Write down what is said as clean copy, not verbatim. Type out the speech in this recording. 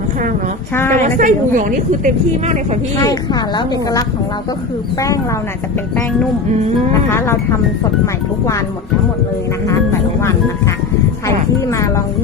ข้างๆเนาะ ใช่ แต่ว่าไส้หมูหยองนี่คือเต็มที่มากเลยค่ะพี่ ใช่ค่ะ แล้วเอกลักษณ์ของเราก็คือแป้งเราน่ะจะเป็นแป้งนุ่มนะคะ เราทำสดใหม่ทุกวันหมดทั้งหมดเลยนะคะแต่ละวันนะคะใครที่มาลอง